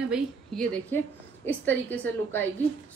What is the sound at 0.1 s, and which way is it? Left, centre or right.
A woman's voice, centre.